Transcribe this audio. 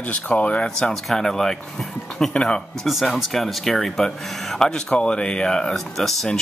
Just call it, that sounds kind of like, you know, it sounds kind of scary, but I just call it a cinch.